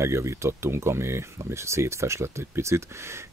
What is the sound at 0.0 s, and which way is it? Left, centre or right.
Speech, right.